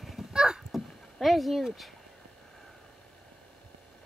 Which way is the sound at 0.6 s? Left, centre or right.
Centre.